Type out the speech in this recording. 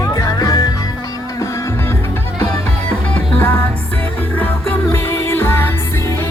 กัน หลากสีเราก็มีหลากสี